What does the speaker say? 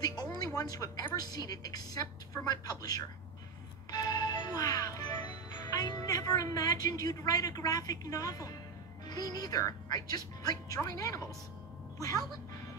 The only ones who have ever seen it except for my publisher. Wow. I never imagined you'd write a graphic novel. Me neither. I just like drawing animals. Well,